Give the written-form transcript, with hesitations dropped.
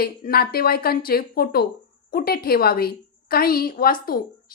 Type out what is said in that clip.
नातेवाईकांचे फोटो कुठे ठेवावे? काही वास्तू.